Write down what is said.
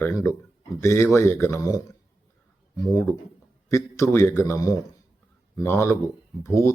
2 దేవయజ్ఞము, 3 పితృయజ్ఞము, 4 భూత.